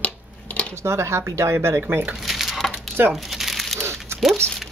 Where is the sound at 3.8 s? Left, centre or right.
Right.